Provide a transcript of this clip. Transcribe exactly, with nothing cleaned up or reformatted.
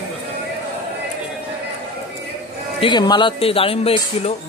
ठीक आहे, मला ते डाळिंब एक किलो.